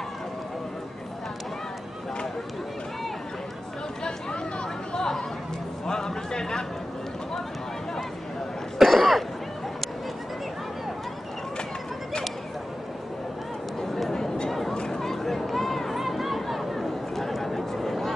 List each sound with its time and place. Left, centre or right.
4.0 s chatter: left
5.9 s a sound: centre
8.7 s cough: centre
13.7 s chatter: centre
14.1 s chatter: centre
14.7 s a sound: centre